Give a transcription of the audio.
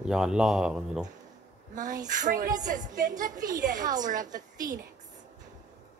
ยอนล่อก็ไม่รู้ My sword Kratos has been defeated. Power of the Phoenix.